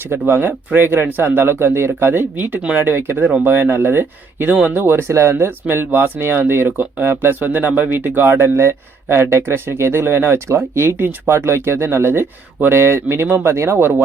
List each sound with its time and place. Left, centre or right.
0.1 s a man's voice: right